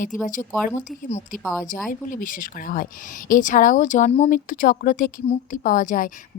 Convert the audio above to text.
নেতিবাচক কর্ম থেকে মুক্তি পাওয়া যায় বলে বিশ্বাস করা হয়। এছাড়াও জন্ম মৃত্যু চক্র থেকে মুক্তি পাওয়া যায়।